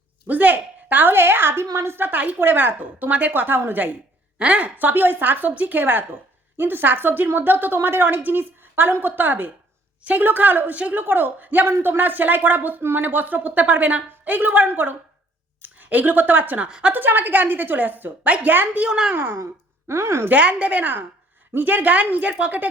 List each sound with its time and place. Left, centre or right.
0.3 s a sound: right
2.0 s a woman's voice: right
10.0 s a woman's voice: right
16.6 s a woman's voice: centre
16.9 s a woman's voice: right
18.8 s speech: centre
19.9 s speech: right
20.3 s a woman's voice: right